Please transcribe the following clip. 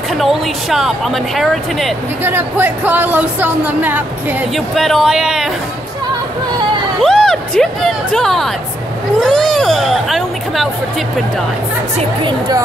Cannoli shop. I'm inheriting it. You're gonna put Carlos on the map, kid. You bet I am. Chocolate! Woo, Dippin' Dots! Woo! I only come out for Dippin' Dots. Dippin' Dots.